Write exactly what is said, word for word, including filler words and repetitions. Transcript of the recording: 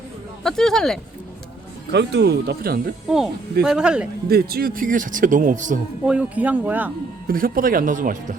나 쯔유 살래. 가격도 나쁘지 않은데? 근데- 어, 나 이거 살래. 근데 쯔유 피규어 자체가 너무 없어. 어, 이거 귀한 거야. 근데 혓바닥이 안 나와서 좀 아쉽다.